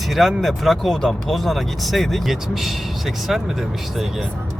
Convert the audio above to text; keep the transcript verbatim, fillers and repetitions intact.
Trenle Krakow'dan Poznan'a gitseydik yetmiş seksen mi demişti Ege?